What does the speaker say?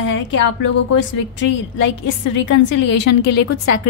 है कि आप लोगों को इस विक्ट्री, लाइक इस रिकन्सिलिएशन के लिए कुछ।